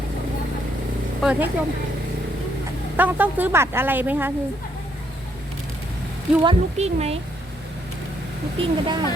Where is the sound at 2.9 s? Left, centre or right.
Centre.